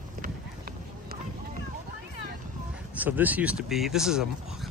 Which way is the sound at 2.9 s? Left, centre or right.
Centre.